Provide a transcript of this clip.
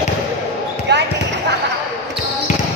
Gani.